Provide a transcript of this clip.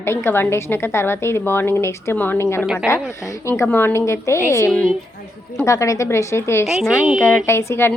ఇంకా వండేసినాక తర్వాత ఇది morning, next morning అనమాట. ఇంకా మార్నింగ్ అయితే ఇంకా అక్కడైతే బ్రష్ అయితే చేసిన. ఇంకా టైసీ గారిని.